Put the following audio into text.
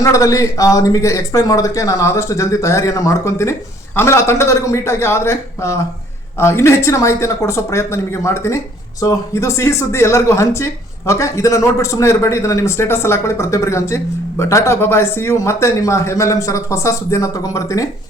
ಕನ್ನಡದಲ್ಲಿ ನಿಮಗೆ ಎಕ್ಸ್ಪ್ಲೈನ್ ಮಾಡೋದಕ್ಕೆ ನಾನು ಆದಷ್ಟು ಜಲ್ದಿ ತಯಾರಿಯನ್ನು ಮಾಡ್ಕೊತೀನಿ. ಆಮೇಲೆ ಆ ತಂಡದವರೆಗೂ ಮೀಟ್ ಆಗಿ ಆದರೆ ಇನ್ನೂ ಹೆಚ್ಚಿನ ಮಾಹಿತಿಯನ್ನು ಕೊಡಿಸೋ ಪ್ರಯತ್ನ ನಿಮಗೆ ಮಾಡ್ತೀನಿ. ಸೊ ಇದು ಸಿಹಿ ಸುದ್ದಿ, ಎಲ್ಲರಿಗೂ ಹಂಚಿ. ಓಕೆ, ಇದನ್ನ ನೋಡ್ಬಿಟ್ಟು ಸುಮ್ಮನೆ ಇರಬೇಡಿ, ಇದನ್ನ ನಿಮ್ಮ ಸ್ಟೇಟಸ್ ಅಲ್ಲಿ ಹಾಕೊಳ್ಳಿ, ಪ್ರತಿಯೊಬ್ಬರಿಗೆ ಹಂಚಿ. ಟಾಟಾ, ಬಾಯ್, ಸಿ ಯು. ಮತ್ತೆ ನಿಮ್ಮ MLM ಶರತ್ ಹೊಸ ಸುದ್ದಿಯನ್ನು ತಗೊಂಡ್ಬರ್ತೀನಿ.